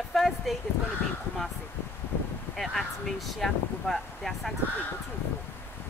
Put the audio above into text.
The first day is going to be in Kumasi at Manhyia over the Asante King, Otumfuo.